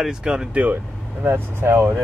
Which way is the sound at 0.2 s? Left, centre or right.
Centre.